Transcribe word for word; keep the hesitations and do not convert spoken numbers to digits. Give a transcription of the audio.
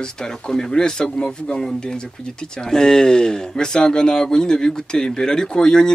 Zitarakomeye, buri wese aguma avuga ngo ndenze ku giti cyanjye, Eh. ugasanga ntabwo nyine biri gutera imbere, ariko iyo nyine.